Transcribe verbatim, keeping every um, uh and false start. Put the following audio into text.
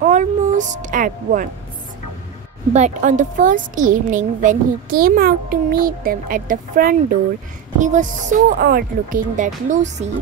almost at once. But on the first evening when he came out to meet them at the front door, he was so odd looking that Lucy,